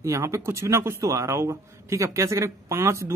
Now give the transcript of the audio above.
यहाँ पे कुछ भी ना कुछ तो आ रहा होगा, ठीक है। अब कैसे करें, 5